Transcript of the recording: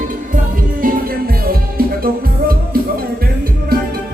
รักพี่มันเต็มในอกจะตกนรกก็ไม่เป็นไร